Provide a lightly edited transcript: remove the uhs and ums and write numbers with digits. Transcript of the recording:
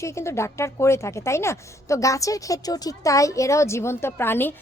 কিন্তু ডাক্তার করে থাকে, তাই না? তো গাছের ক্ষেত্রেও ঠিক তাই, এরাও জীবন্ত প্রাণী।